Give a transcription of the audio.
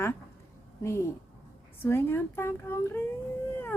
นี่ สวยงามตามท้องเรื่อ